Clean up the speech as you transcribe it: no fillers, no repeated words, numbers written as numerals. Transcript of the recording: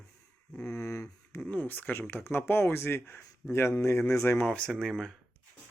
ну, скажімо так, на паузі. Я не займався ними.